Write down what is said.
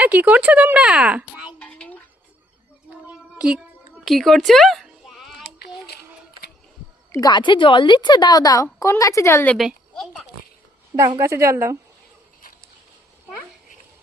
কি করছো তোমরা? কি কি করছো? গাছে জল দিচ্ছ? দাও দাও, কোন গাছে জল দেবে? দাও, গাছে জল দাও।